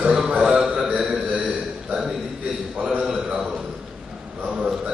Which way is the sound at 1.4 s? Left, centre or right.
Centre.